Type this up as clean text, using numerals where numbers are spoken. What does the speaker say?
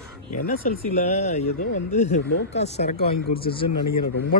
என்எஸ்எல்சியில் ஏதோ வந்து low cost சரக்கு வாங்கி குடிச்சிருச்சுன்னு நினைக்கிறேன். ரொம்ப.